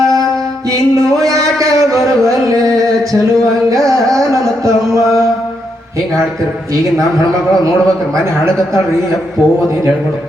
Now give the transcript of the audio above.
ಇನ್ನು ಯಾಕ ಬರುವಲ್ಲೆ ಚಲುವಂಗ ನನ್ನ ತಮ್ಮ. ಹಿಂಗೆ ಹಾಡ್ತಿರ್. ಈಗ ನಮ್ಮ ಹೆಣ್ಮಕ್ಳು ನೋಡ್ಬೇಕ್ರಿ, ಮನೆ ಹಾಡಕತ್ತಾಳ್ರಿ, ಯಪ್ಪೋ ಅದೇನು ಹೇಳ್ಬಿಡು.